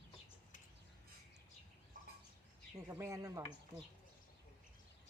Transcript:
นี่ก็แม่นมันบอกนี่